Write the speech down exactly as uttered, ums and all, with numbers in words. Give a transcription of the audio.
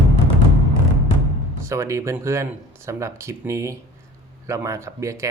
สวัสดีเพื่อนๆสำหรับคลิปนี้ เรามากับเบี้ยแก้